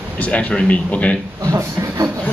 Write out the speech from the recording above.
It's actually me, okay?